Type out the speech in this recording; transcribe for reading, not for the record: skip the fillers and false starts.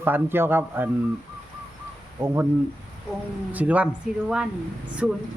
ฝันเกี่ยวกับอัน องค์เพิ่น องค์ สิริวัล สิริวัลศูนย์